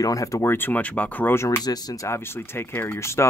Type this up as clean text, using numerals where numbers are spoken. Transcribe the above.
You don't have to worry too much about corrosion resistance. Obviously, take care of your stuff.